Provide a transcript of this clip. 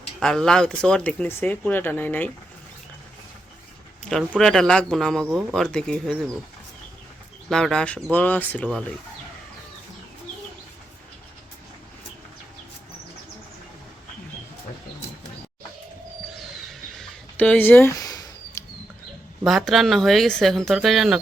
আর লাউ হইতেছে অর্ধেক নিছে, পুরাটা নাই নাই, কারণ পুরাটা লাগবো না আমাগো, অর্ধেকই হয়ে যাবো। লাউটা বড় আসছিল ভালোই। তো এই যে ভাত রান্না হয়ে গেছে, এখন তরকারি রান্না।